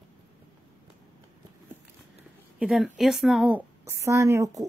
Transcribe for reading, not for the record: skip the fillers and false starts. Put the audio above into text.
إذا يصنع الصانع.